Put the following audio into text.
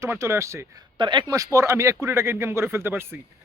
চলে আসছে। তার এক মাস পর আমি 1 কোটি টাকা ইনকাম করে ফেলতে পারছি।